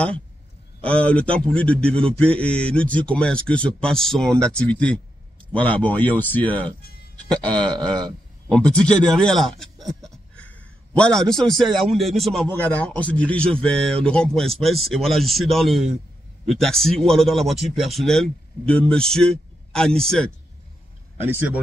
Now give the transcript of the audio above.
Le temps pour lui de développer et nous dire comment est-ce que se passe son activité. Voilà, bon, il y a aussi mon petit qui est derrière là. Voilà, nous sommes ici à Yaoundé, nous sommes à Mvog-Ada, on se dirige vers le rond-point express et voilà, je suis dans le taxi ou alors dans la voiture personnelle de monsieur Anicet. Anicet, bonjour.